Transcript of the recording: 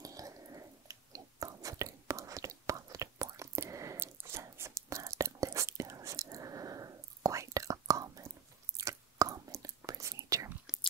Foster, Foster, Foster 4 says that this is quite a common procedure.